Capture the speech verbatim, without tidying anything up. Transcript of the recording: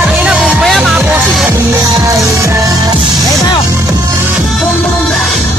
Ang ina, bomba yan mga bossing. Ayun tayo.